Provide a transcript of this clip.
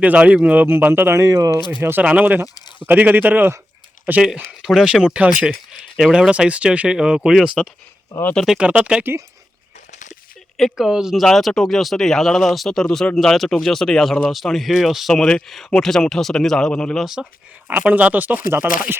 ते जाळी बांधतात आणि हे असं रानामध्ये ना कधी कधी तर असे थोडे असे मोठे असे एवढ्या एवढ्या साईजचे असे कोळी असतात. तर ते करतात काय की एक जाळ्याचं टोक जे असतं ते ह्या झाडाला असतं, तर दुसरं जाळ्याचं टोक जे असतं ते या झाडाला असतं आणि हे असं मध्ये मोठ्याच्या मोठं असं त्यांनी जाळं बनवलेलं असतं. आपण जात असतो, जाता जाता.